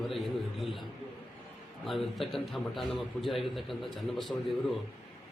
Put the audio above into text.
ಏನೂ ಇರಲಿಲ್ಲ. ನಾವಿರ್ತಕ್ಕಂಥ ಮಠ, ನಮ್ಮ ಪೂಜೆ ಆಗಿರ್ತಕ್ಕಂಥ ಚನ್ನಬಸವ ದೇವರು.